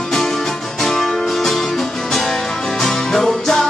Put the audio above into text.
No doubt.